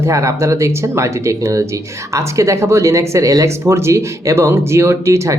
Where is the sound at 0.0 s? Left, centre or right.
Right.